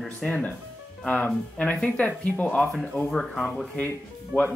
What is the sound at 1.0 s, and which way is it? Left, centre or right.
Speech, left.